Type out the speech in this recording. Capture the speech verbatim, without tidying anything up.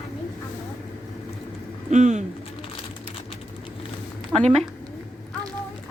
อันนี้อร่อย อืมเอานี้ไหม อร่อย.